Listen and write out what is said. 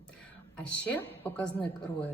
А ще показник ROE.